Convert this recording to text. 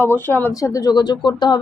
অবশ্যই আমাদের সাথে যোগাযোগ করতে হবে।